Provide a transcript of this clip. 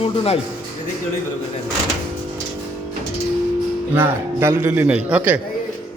উল্টু নাই না, ডালি ডুলি নাই। ওকে।